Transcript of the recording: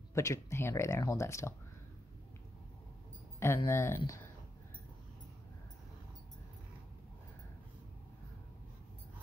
Put your hand right there and hold that still. And then.